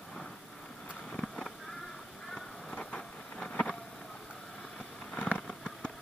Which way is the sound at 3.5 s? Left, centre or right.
Left.